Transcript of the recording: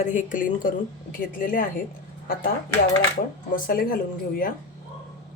हे क्लीन करून घेतलेले आहेत. आता यावर आपण मसाले घालून घेऊया.